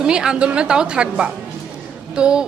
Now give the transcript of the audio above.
তুমি আন্দোলনে তাও থাকবা। তো।